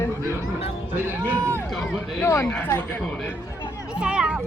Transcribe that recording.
นู่น ไม่ใช่หรอ